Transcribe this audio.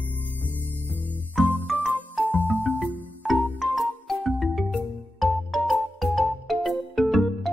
(no speech)